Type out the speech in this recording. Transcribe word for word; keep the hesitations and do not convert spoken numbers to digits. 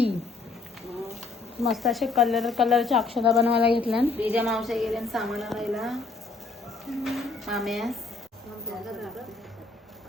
मस्त असे कलर कलरच्या अक्षता बनवायला घेतल्या. तिच्या मावश्या गेल्या सामान आणायला माम्यास.